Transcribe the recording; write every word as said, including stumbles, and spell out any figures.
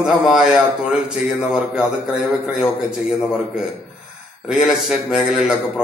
മായ തൊഴിൽ ചെയ്യുന്നവർക്ക്, അത് ക്രയവിക്രയമൊക്കെ ചെയ്യുന്നവർക്ക്, റിയൽ എസ്റ്റേറ്റ് മേഖലയിലൊക്കെ.